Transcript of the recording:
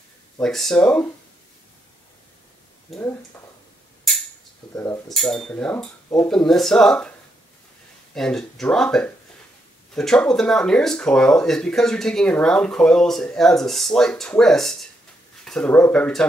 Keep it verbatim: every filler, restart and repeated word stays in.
Like so. Yeah. Let's put that off the side for now. Open this up and drop it. The trouble with the Mountaineer's coil is because you're taking in round coils, it adds a slight twist to the rope every time.